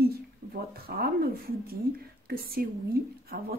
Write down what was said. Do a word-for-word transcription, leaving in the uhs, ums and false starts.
Votre âme vous dit que c'est oui à votre